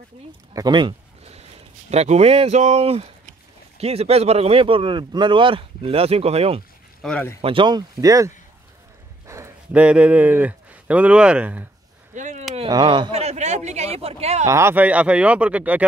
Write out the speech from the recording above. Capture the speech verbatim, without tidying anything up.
Racumín. Racumín son quince pesos para Racumín por el primer lugar. Le da cinco a Feyón. Órale. Juanchón, diez. De, de, de, de segundo lugar. Ajá. Pero Alfredo explica ahí por qué va. Ajá, Fe, a Feyón porque.